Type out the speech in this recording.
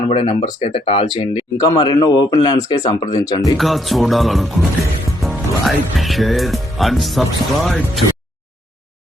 కనబడే నెంబర్స్కి అయితే కాల్ చేయండి. ఇంకా మరెన్నో ఓపెన్ ల్యాండ్స్కి సంప్రదించండి. ఇంకా చూడాలనుకుంటే like, share and subscribe to.